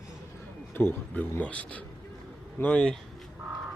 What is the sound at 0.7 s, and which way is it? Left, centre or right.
Speech, left.